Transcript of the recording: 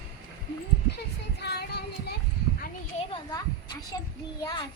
मोठंसं झाड आलेलं आहे आणि हे बघा, अशा बिया.